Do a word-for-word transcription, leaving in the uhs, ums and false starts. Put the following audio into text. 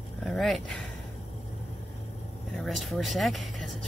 All right. Gonna rest for a sec, because it's